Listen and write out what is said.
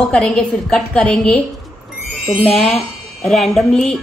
करेंगे फिर कट करेंगे। तो मैं रैंडमली।